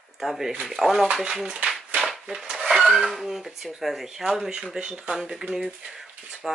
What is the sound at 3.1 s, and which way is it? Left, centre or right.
Speech, centre.